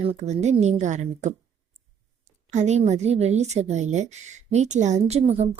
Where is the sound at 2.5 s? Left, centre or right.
Right.